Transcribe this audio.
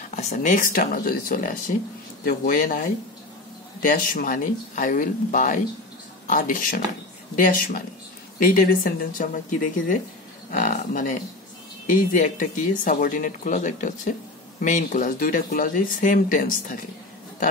আচ্ছা, নেক্সট আমরা যদি চলে আসি যে when I dash money I will buy a dictionary, dash money, এই টাইপের সেন্টেন্সে আমরা কি দেখি যে মানে এই যে একটা কি সাবঅর্ডিনেট ক্লজ, একটা হচ্ছে মেইন ক্লজ, দুইটা ক্লজেই সেম টেন্স থাকে। তার।